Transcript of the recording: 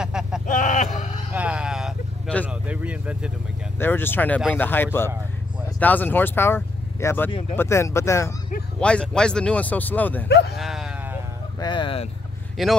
No, they reinvented them again. They were just trying to bring the hype up. 1,000 horsepower? Yeah, but then, why is the new one so slow then? Man, you know.